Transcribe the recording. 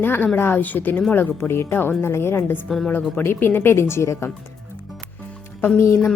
നമ്മുടെ ആവശ്യത്തിന് മുളക് പൊടി കേട്ടോ, 1 അല്ലെങ്കിൽ 2 സ്പൂൺ മുളക് പൊടി, പിന്നെ പെരിഞ്ചീരകം. അപ്പം മീൻ.